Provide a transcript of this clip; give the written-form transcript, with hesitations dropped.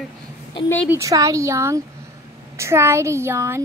And maybe try to yawn. Try to yawn.